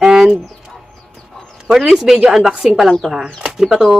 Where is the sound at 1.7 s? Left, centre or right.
Centre.